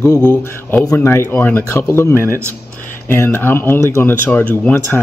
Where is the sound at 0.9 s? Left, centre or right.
Left.